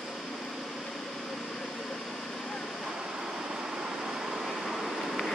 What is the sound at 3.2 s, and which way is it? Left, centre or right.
Vehicle, centre.